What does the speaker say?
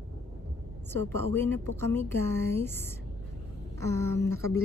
So, pauwi na po kami, guys. Nakabili